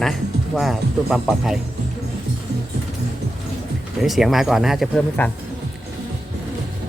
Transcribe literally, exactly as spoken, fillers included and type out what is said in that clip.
นะว่าเพื่อความปลอดภัย เดี๋ยวให้เสียงมาก่อนนะฮะจะเพิ่มให้ฟัง